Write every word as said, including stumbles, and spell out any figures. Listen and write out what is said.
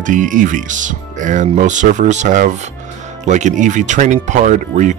The Eevees. And most servers have like an Eevee training part where you